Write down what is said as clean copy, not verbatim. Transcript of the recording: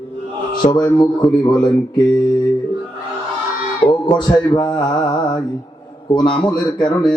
সবাই মুখ খুলি বলেন কে? ও কসাই ভাই, কোন আমলের কারণে?